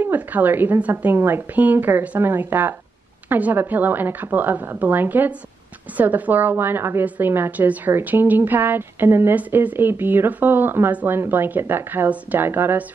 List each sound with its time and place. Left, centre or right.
0.0 s speech: right